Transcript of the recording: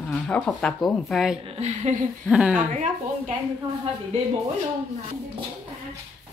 Góc học tập của Hồng Phê. Còn cái góc của ông Cam thì thôi hơi bị bê bối luôn mà. Bê bối mà.